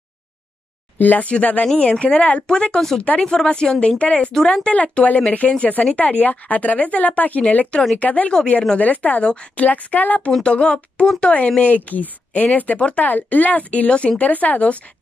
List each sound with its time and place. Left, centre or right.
0.9 s speech: left
2.4 s speech: centre
3.0 s speech: left
5.0 s speech: left
9.2 s speech: left
9.7 s speech: left
10.4 s speech: left